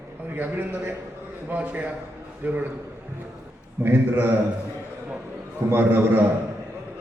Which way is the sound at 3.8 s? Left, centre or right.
Right.